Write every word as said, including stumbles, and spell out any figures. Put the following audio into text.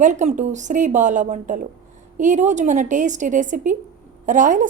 Welcome to Shri Bala వంటలు. ఈరోజు మన టేస్టీ రెసిపీ రాయల.